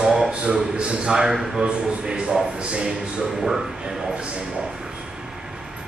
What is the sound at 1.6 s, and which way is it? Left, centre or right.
A man's voice, right.